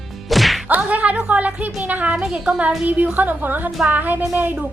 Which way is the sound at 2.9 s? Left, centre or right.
Right.